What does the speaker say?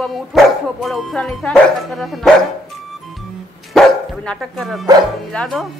अब उठो उठो बोला, उठ रहा नहीं था, नाटक कर रहा था, नाटक अभी नाटक कर रहा था, अभी मिला दो।